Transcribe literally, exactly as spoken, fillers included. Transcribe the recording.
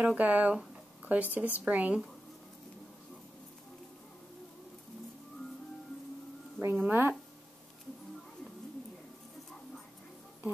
It'll go close to the spring. Bring them up.